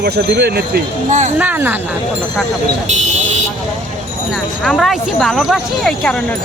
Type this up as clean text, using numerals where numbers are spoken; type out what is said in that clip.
পয়সা দিবে নেত্রী? না না না, কোনো টাকা পয়সা না। আমরা আইছি ভালোবাসি এই কারণে।